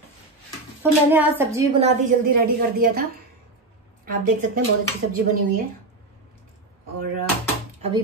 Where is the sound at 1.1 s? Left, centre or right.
Centre; by 4.5 s right.